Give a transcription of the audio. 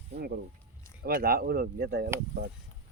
શું કરવું હવે? ઓલો લેતા હેલો.